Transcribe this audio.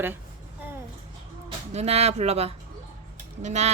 그래. 누나 불러봐. 누나.